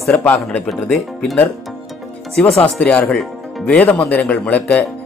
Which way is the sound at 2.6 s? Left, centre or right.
Centre.